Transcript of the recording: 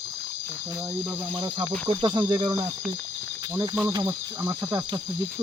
আপনারা এইভাবে আমরা সাপোর্ট করতেছেন, যে কারণে আজকে অনেক মানুষ আমার সাথে আস্তে আস্তে যুক্ত।